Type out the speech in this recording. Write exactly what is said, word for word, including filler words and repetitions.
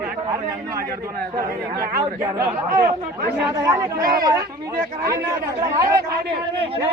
तुम्ही जे करायले ना, सगळं.